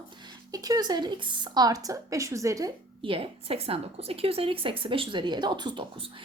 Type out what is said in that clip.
2 üzeri x artı 5 üzeri y 89. 2 üzeri x eksi 5 üzeri y de 39.